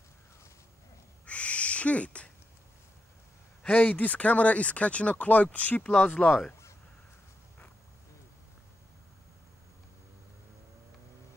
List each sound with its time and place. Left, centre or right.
1.2 s owl: left
3.6 s speech: left